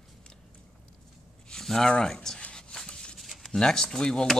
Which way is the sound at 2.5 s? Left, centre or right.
Centre.